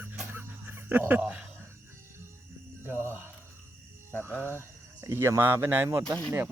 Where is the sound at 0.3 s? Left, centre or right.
Right.